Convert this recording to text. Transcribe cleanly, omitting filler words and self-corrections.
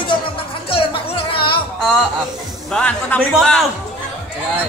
Thằng Thắng chơi mạnh hơn nào? Vâng, ăn con Bị bóp không? Trời ơi.